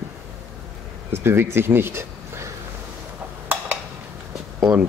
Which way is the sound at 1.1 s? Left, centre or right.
Right.